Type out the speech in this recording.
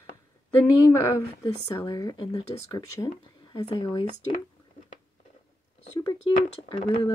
The name of the seller in the description, as I always do. Super cute. I really love.